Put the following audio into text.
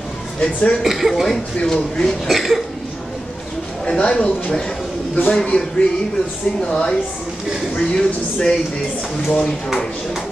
At certain point we will greet you, and I will, the way we agree, will signalize for you to say this "Good morning, Croatia."